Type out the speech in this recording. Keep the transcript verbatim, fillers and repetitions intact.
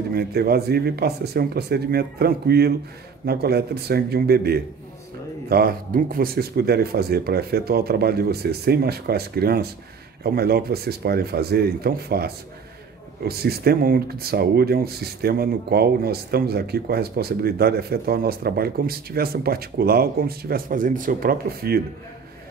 Procedimento evasivo e passa a ser um procedimento tranquilo na coleta de sangue de um bebê. Tá? Do que vocês puderem fazer para efetuar o trabalho de vocês sem machucar as crianças, é o melhor que vocês podem fazer, então façam. O Sistema Único de Saúde é um sistema no qual nós estamos aqui com a responsabilidade de efetuar o nosso trabalho como se estivesse um particular ou como se estivesse fazendo o seu próprio filho.